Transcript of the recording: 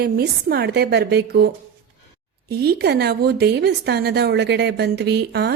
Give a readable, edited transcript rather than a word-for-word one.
Miss ಮಾಡದೆ ಬರಬೇಕು. ಈಗ ನಾವು ದೇವಸ್ಥಾನದ ಒಳಗಡೆ ಬಂದ್ವಿ. ಆ.